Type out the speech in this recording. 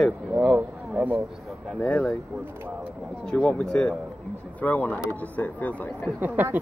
No, almost. Nearly. Do you want me to throw one at you just so it feels like it?